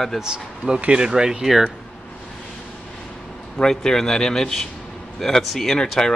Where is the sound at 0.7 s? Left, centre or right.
Right.